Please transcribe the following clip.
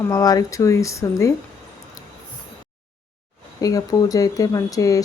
అమ్మవారికి చూపిస్తుంది. ఇక పూజ అయితే మంచిగా.